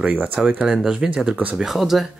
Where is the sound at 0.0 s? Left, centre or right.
Right.